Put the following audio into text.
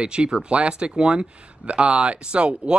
A cheaper plastic one. So what